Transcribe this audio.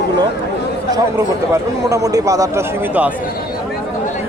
গুলো সংগ্রহ করতে পারবেন। মোটামুটি বাজারটা সীমিত আছে।